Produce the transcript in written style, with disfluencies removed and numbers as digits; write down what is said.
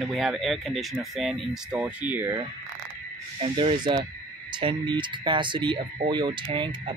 We have air conditioner fan installed here, and there is a 10-liter capacity of oil tank.